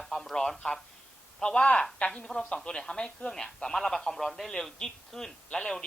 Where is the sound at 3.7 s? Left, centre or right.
Centre.